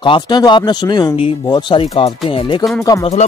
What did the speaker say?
कहावतें तो आपने सुनी होंगी, बहुत सारी कहावतें हैं, लेकिन उनका मतलब।